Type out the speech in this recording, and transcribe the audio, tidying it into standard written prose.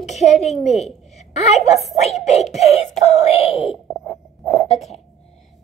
Kidding me? I was sleeping peacefully! Okay.